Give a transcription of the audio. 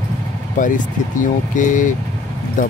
परिस्थितियों के।